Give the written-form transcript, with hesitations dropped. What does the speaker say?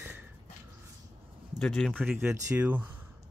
They're doing pretty good too.